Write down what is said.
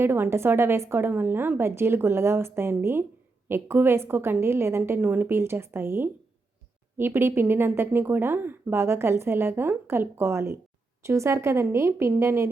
వంట సోడా వేసుకోవడం వలన బజ్జీలు గుల్లగా వస్తాయండి. ఎక్కువ వేసుకోకండి, లేదంటే నూనె పీల్చేస్తాయి. ఇప్పుడు ఈ పిండిని అంతటిని కూడా బాగా కలిసేలాగా కలుపుకోవాలి. చూసారు కదండి, పిండి అనేది.